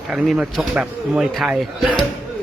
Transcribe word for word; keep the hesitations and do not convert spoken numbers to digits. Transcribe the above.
ครั้งนี้มาชกแบบมวยไทย